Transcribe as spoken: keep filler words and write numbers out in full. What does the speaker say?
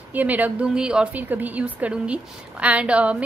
ये मैं रख दूंगी और फिर कभी यूज़ करूँगी। एंड uh, मैं।